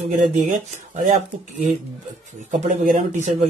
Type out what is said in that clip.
वगैरह दिए गए और ये आपको कपड़े वगैरह में टी शर्ट।